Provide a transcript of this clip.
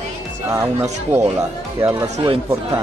A una scuola che ha la sua importanza.